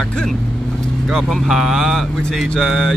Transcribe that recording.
ขึ้น ก็ผมหาวิธีจะ